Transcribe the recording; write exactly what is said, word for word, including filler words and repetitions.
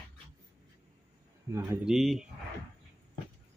Nah, jadi.